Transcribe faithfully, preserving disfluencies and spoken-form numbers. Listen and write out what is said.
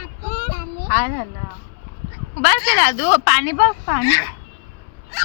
काय झालं? बस की दादू, पाणी बघ, पाणी.